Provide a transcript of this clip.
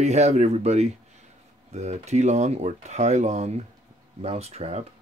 There you have it, everybody. The Tilong or Tilong mousetrap.